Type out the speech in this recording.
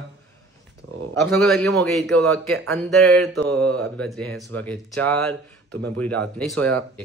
तो आप सबका welcome हो गया ईद का व्लॉग के अंदर। तो अभी बज रहे हैं सुबह के 4, तो मैं पूरी रात नहीं सोया।